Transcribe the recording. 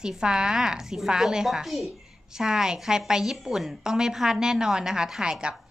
สีฟ้า สีฟ้าเลยค่ะ ป๊อกกี้ ใช่ ใครไปญี่ปุ่นต้องไม่พลาดแน่นอนนะคะ ถ่ายกับ